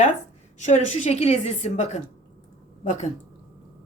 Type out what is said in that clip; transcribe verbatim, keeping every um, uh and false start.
Şöyle şu şekil ezilsin bakın. Bakın.